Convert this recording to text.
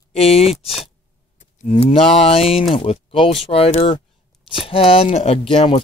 8, 9 with Ghost Rider, 10 again with